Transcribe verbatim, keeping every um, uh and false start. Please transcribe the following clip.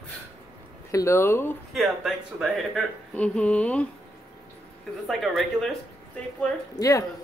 Hello? Yeah, thanks for the hair. Mm-hmm. Is this like a regular stapler? Yeah.